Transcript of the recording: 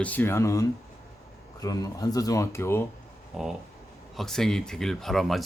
열심히 하는 그런 한서중학교 학생이 되길 바라.